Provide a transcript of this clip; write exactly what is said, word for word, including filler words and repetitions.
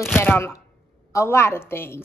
Put that on a lot of things.